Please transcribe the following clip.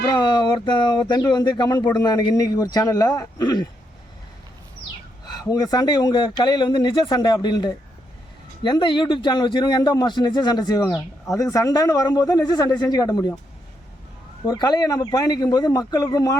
அப்புறம் ஒரு தம்பி வந்து கமெண்ட் போட்டிருந்தான் எனக்கு இன்றைக்கி ஒரு சேனலில், உங்கள் சண்டை உங்கள் கலையில் வந்து நிஜ சண்டை அப்படின்ட்டு. எந்த யூடியூப் சேனல் வச்சுருவங்க, எந்த மாஸ்டர் நிஜ சண்டை செய்வாங்க? அதுக்கு சண்டைன்னு வரும்போது நிஜ சண்டை செஞ்சு காட்ட முடியும். ஒரு கலையை நம்ம பயணிக்கும் போது மக்களுக்கும்.